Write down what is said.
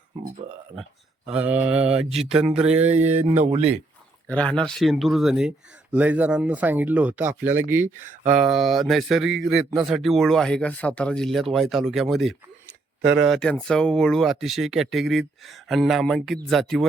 बरं. जितेंद्र नवले, राहणार शेंदूरजणे. लय जणांना सांगितलं होतं आपल्याला की नैसर्गिक रेतनासाठी वळू आहे का सातारा जिल्ह्यात वाई तालुक्यामध्ये? तर त्यांचा वळू अतिशय कॅटेगरीत आणि नामांकित जातीवंत.